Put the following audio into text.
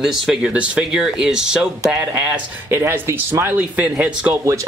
This figure. This figure is so badass. It has the Smiley Finn head sculpt, which